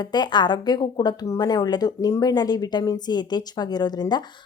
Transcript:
ಆರೋಗ್ಯಕ್ಕೂ ಕೂಡ ತುಂಬಾ ಒಳ್ಳೆಯದು. ನಿಂಬೆಹಣ್ಣಲ್ಲಿ ವಿಟಮಿನ್ ಸಿ ಯಥೇಚ್ಛವಾಗಿರೋದ್ರಿಂದ.